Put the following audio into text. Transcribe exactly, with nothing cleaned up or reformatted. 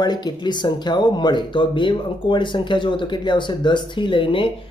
કેટલી સંખ્યાઓ મળે? તો બે અંકોવાળી સંખ્યા જુઓ તો કેટલી આવશે? દસથી લઈને.